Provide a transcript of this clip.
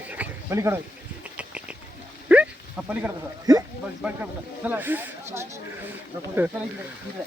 पलीकडे. हा, पलीकडे बसा, पलीकडे बसा. चला चला, इकडे इकडे.